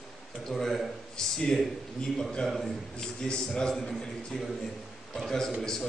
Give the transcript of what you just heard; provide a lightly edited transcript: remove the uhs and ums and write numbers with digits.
Которая все дни, пока мы здесь с разными коллективами показывали свои.